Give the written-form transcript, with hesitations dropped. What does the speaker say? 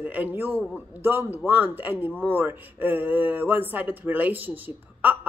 And you don't want any more one-sided relationship.